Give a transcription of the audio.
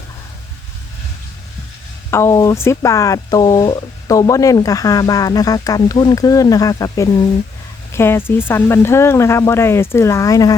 เอา10 บาทโตโตบ่เน้นกับ5 บาทนะคะ กันทุนขึ้นนะคะก็เป็นแค่สีสันบันเทิงนะคะบ่ได้ซื้อหลายนะคะ